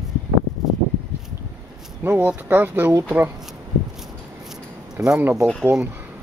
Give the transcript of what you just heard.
Ну вот, каждое утро к нам на балкон.